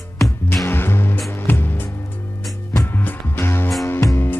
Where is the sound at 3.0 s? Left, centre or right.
Left.